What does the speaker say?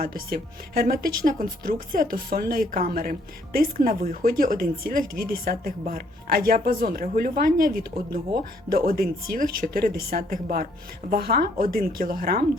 Градусів. Герметична конструкція тосольної камери. Тиск на виході 1,2 бар, а діапазон регулювання від 1 до 1,4 бар. Вага 1 кг.